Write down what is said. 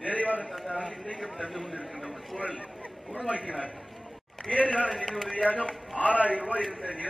நிறைவாக தந்தார்கள். இன்றைக்கும் தந்து கொண்டிருக்கின்ற ஒரு சூழல் உருவாக்கினார்கள். பேறுகால நிதி உதவியாக 6000 ரூபாய் இருந்த.